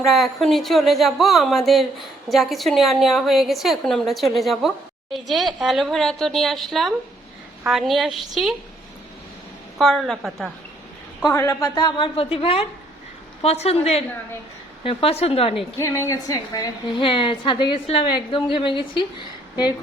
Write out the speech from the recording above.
আমরা এখনই চলে যাব, আমাদের যা কিছু নেওয়া নেওয়া হয়ে গেছে, এখন আমরা চলে যাব। এই যে অ্যালোভেরা তো নিয়ে আসলাম, আর নিয়ে আসছি করলা পাতা। করলা পাতা আমার প্রতিভার পছন্দের, পছন্দ অনেক। ঘেমে গেছে একবারে। হ্যাঁ, ছাদে গেছিলাম, একদম ঘেমে গেছি। এর।